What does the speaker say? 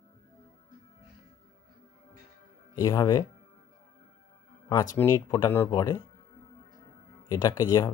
এইভাবে 5 মিনিট ফোটানোর পরে এটাকে যেভাবে।